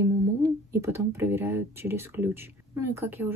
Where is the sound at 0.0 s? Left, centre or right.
Centre.